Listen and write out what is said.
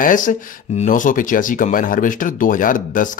S 985 combine harvester 2010।